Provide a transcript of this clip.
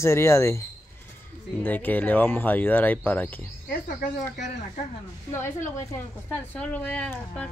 Sería de que le vamos a ayudar ahí para que... Esto acá se va a caer en la caja, ¿no? No, eso lo voy a hacer en costal, solo voy a...